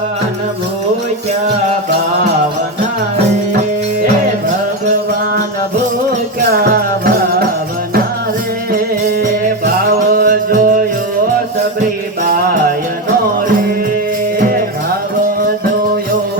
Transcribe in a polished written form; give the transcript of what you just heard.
ભૂખ્યા ભાવના રે. ભગવાન ભૂખ્યા ભાવના રે. ભાવ જોયો શબરી બાયનો રે. ભાવ જોયો.